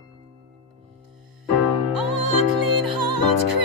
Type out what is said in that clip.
A clean heart.